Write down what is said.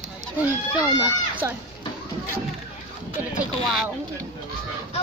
Filmer, so it's gonna take a while.